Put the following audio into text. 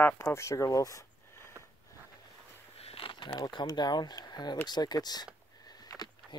Top of Sugarloaf. And I will come down, and it looks like it's